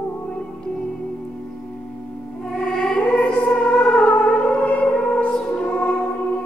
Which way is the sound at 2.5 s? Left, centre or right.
Centre.